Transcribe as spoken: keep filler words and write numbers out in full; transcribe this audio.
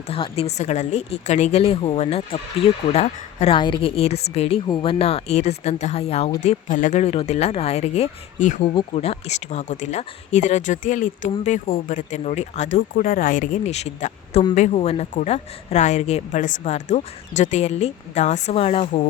ದಿವಸಗಳಲ್ಲಿ ಈ ಕಣಿಗಲೆ ಹೂವನ್ನು ತಪ್ಪಿಯೂ ಕೂಡ ರಾಯರಿಗೆ ಏರಿಸಬೇಡಿ. ಹೂವನ್ನು ಏರಿಸಿದಂತಹ ಯಾವುದೇ ಫಲಗಳು ಇರೋದಿಲ್ಲ, ರಾಯರಿಗೆ ಈ ಹೂವು ಕೂಡ ಇಷ್ಟವಾಗೋದಿಲ್ಲ. ಇದರ ಜೊತೆಯಲ್ಲಿ ತುಂಬೆ ಹೂವು ಬರುತ್ತೆ ನೋಡಿ, ಅದು ಕೂಡ ರಾಯರಿಗೆ ನಿಷಿದ್ಧ. ತುಂಬೆ ಹೂವನ್ನು ಕೂಡ ರಾಯರಿಗೆ ಬಳಸಬಾರ್ದು. ಜೊತೆಯಲ್ಲಿ ದಾಸವಾಳ ಹೂವು.